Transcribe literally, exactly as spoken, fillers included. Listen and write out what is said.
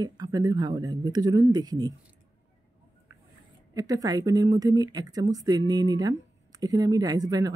আপনাদের ভালো লাগবে। তো চলুন দেখে নিই। একটা ফ্রাই প্যানের মধ্যে আমি এক চামচ তেল নিয়ে নিলাম। এখানে আমি রাইস ব্র্যান।